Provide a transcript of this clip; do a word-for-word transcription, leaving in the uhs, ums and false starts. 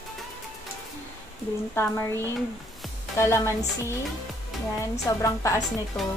Green tamarind, calamansi. Yan, sobrang taas nito.